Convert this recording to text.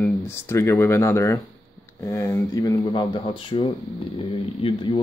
This trigger with another, and even without the Hotshoe, you will